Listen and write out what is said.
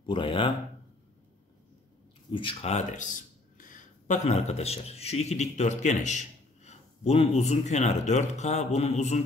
Buraya 3K deriz. Bakın arkadaşlar, şu iki dikdörtgen eş. Bunun uzun kenarı 4K, bunun uzun